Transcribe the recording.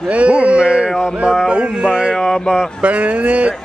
Burning it.